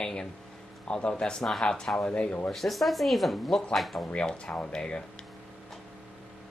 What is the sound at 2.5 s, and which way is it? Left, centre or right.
Speech, centre.